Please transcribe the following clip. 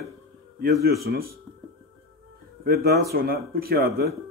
Yazıyorsunuz. Ve daha sonra bu kağıdı